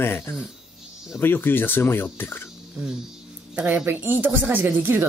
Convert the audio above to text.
ね、やっぱりよく言うじゃん、そういうもん寄ってくる。うん。だからやっぱりいいとこ探しができるか。